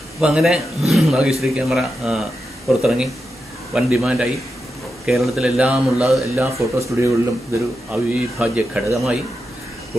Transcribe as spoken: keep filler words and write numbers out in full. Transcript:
അപ്പോൾ അങ്ങനെ ഭാഗ്യശ്രീ ക്യാമറ പുറത്തിറങ്ങി, വൻ ഡിമാൻഡായി. കേരളത്തിലെല്ലാമുള്ള എല്ലാ ഫോട്ടോ സ്റ്റുഡിയോകളിലും ഇതൊരു അവിഭാജ്യ ഘടകമായി.